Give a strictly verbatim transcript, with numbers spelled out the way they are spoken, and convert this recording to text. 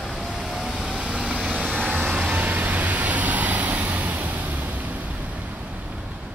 (no speech)